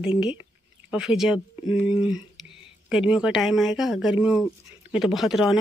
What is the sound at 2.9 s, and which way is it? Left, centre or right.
Speech, centre.